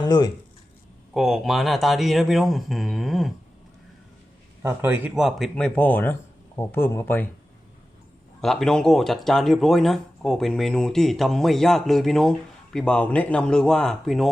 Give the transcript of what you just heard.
เลย ก็ออกมาหน้าตาดีนะพี่น้อง ถ้าใครคิดว่าเผ็ดไม่พอนะก็เพิ่มเข้าไป ละพี่น้องก็จัดจานเรียบร้อยนะ ก็เป็นเมนูที่ทำไม่ยากเลยพี่น้อง พี่บ่าวแนะนำเลยว่าพี่น้อง